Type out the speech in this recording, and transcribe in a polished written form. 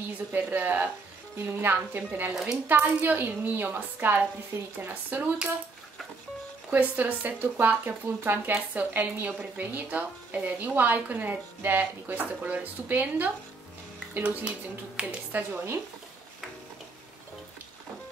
Viso per l'illuminante in pennello a ventaglio, il mio mascara preferito in assoluto, questo rossetto qua che appunto anch'esso è il mio preferito ed è di Wycon ed è di questo colore stupendo e lo utilizzo in tutte le stagioni.